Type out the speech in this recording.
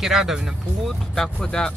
Radovi na putu, tako da.